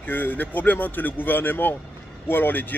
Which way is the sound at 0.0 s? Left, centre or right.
Left.